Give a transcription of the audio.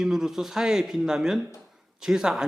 사회에 빛나면 제사 안